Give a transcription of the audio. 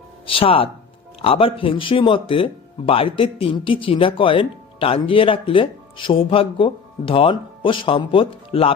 7। আবার ফেংশুই মতে বাড়িতে 3টি চীনা কয়েন টাঙ্গিয়ে রাখলে সৌভাগ্য, ধন ও সম্পদ লাভ।